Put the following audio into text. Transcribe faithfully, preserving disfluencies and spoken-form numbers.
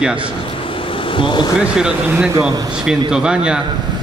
Mesjasza. Po okresie rodzinnego świętowania.